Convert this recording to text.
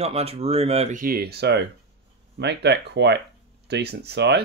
Not much room over here, so make that quite decent size.